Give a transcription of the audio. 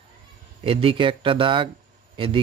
এদিকে একটা দাগ, এদিকে।